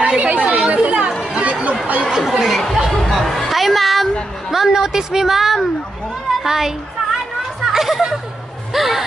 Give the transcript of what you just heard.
Nangitlog pa yung ano eh. Hi, ma'am. Ma'am, notice me, ma'am. Hi.